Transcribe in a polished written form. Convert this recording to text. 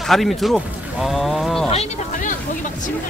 다리 밑으로? 아. 다리 밑에 가면 거기 막 짐.